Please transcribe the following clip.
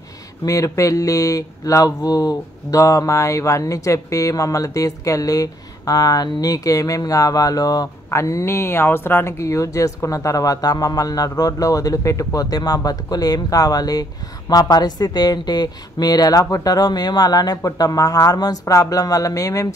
మీరు పెళ్ళి, లవ్వు, దోమ ఇవన్నీ చెప్పి మమ్మల్ని తీసుకెళ్ళి నీకేమేమి కావాలో అన్నీ అవసరానికి యూజ్ చేసుకున్న తర్వాత మమ్మల్ని నడు రోడ్లో వదిలిపెట్టిపోతే మా బతుకులు ఏం కావాలి? మా పరిస్థితి ఏంటి? మీరు ఎలా పుట్టారో మేము అలానే పుట్టాం. మా హార్మోన్స్ ప్రాబ్లం వల్ల మేమేం